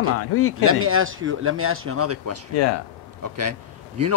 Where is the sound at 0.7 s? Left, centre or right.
Right.